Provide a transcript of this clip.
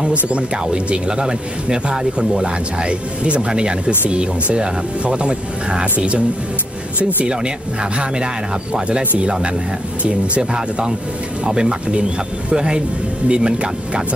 ต้องรู้สึกว่ามันเก่าจริงๆ แล้วก็เป็นเนื้อผ้าที่คนโบราณใช้ ที่สำคัญในอย่างนึงคือสีของเสื้อครับเขาก็ต้องไปหาสีจน ซึ่งสีเหล่านี้หาผ้าไม่ได้นะครับ กว่าจะได้สีเหล่านั้นนะฮะทีมเสื้อผ้าจะต้องเอาไปหมักดินครับ เพื่อให้ดินมันกัดกัด